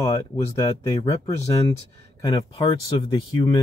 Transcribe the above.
Was that they represent kind of parts of the human